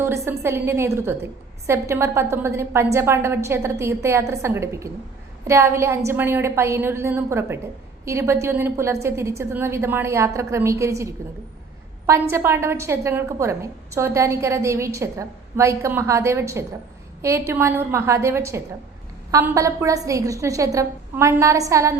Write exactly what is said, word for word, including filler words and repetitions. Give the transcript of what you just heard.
Tourism സെല്ലിന്റെ നേതൃത്വത്തിൽ September പത്തൊമ്പതിന് പഞ്ചപാണ്ഡവ ക്ഷേത്ര തീർത്ഥയാത്ര സംഘടിപ്പിക്കുന്നു. രാവിലെ അഞ്ച് മണിയോടെ പയ്യന്നൂരിൽ നിന്നും പുറപ്പെട്ട് ഇരുപത്തിയൊന്നിന് പുലർച്ചെ തിരിച്ചെത്തുന്ന വിധമാണ് യാത്ര ക്രമീകരിച്ചിരിക്കുന്നത്. പഞ്ചപാണ്ഡവ ക്ഷേത്രങ്ങൾക്ക് പുറമെ ചോറ്റാനിക്കര ദേവീക്ഷേത്രം, വൈക്കം മഹാദേവ ക്ഷേത്രം, ഏറ്റുമാനൂർ മഹാദേവ ക്ഷേത്രം, അമ്പലപ്പുഴ ശ്രീകൃഷ്ണ ക്ഷേത്രം, മണ്ണാറശാല.